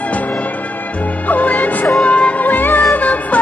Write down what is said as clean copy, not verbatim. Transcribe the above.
Which one will the